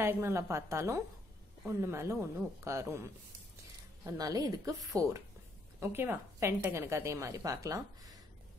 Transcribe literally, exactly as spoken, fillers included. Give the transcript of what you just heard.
டயக்னலாக பார்த்தாலும் ஒன்று மேலே ஒன்று உட்காரும். அதனால இதுக்கு ஃபோர். ஓகேவா? பென்டகனுக்கு அதே மாதிரி பார்க்கலாம்.